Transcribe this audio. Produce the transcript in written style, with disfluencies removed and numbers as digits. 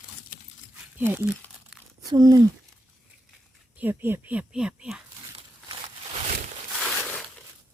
เพียอีก ซุ่มหนึ่ง เพียเพียเพียเพียเพีย